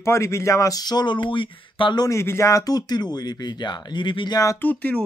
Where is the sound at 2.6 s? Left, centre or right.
Left.